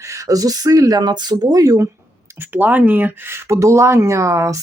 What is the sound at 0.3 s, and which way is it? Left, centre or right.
Speech, right.